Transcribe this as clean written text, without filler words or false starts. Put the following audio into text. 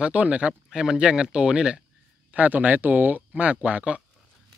สักต้นนะครับ ให้มันแย่งกันโตนี่แหละ ถ้าตัวไหนโตมากกว่าก็